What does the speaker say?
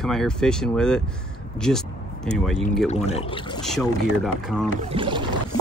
Come out here fishing with it. Just anyway, you can get one at shoalgear.com.